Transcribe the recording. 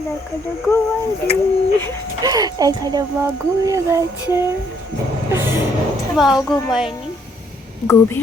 এখনো ঘুমায়নি, এখানে মা ঘুমিয়ে গেছে, মাও ঘুমায়নি। গভীর।